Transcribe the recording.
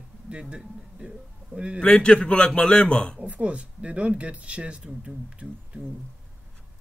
Plenty of people like Malema. Of course, they don't get chance to.